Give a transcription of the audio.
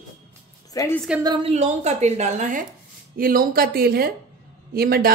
Friends, इसके अंदर हमने लौंग का तेल डालना है। ये लौंग का तेल है, ये मैं डाल।